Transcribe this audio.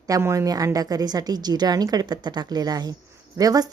त्यामुळे मी अंडा करीसाठी जिरं आणि कढीपत्ता टाकलेला आहे. व्यवस्थित.